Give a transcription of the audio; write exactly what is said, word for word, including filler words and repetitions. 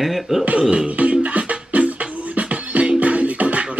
Ooh.